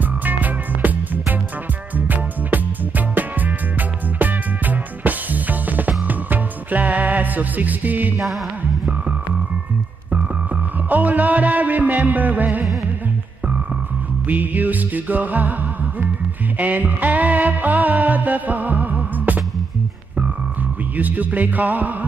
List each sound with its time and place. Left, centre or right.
0.2 s music: right
4.2 s music: right
10.9 s music: right
14.2 s music: right
16.5 s music: right
20.9 s music: right